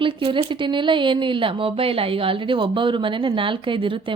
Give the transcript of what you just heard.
ಕ್ಯೂರಿಯಾಸಿಟಿನೂ ಇಲ್ಲ, ಏನೂ ಇಲ್ಲ. ಮೊಬೈಲ ಈಗ ಆಲ್ರೆಡಿ ಒಬ್ಬೊಬ್ರು ಮನೇಲಿ ನಾಲ್ಕೈದು ಇರುತ್ತೆ.